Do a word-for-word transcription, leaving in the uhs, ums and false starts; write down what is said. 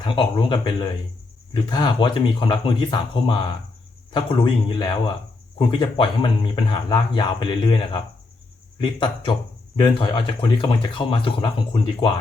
ทางออกร่วมกันไปเลย หรือถ้าหากว่าจะมีความรักมือที่สามเข้ามา ถ้าคุณรู้อย่างนี้แล้วอ่ะ คุณก็อย่าปล่อยให้มันมีปัญหาลากยาวไปเรื่อยๆนะครับ รีบตัดจบเดินถอยออกจากคนที่กำลังจะเข้ามาสู่ความรักของคุณดีกว่า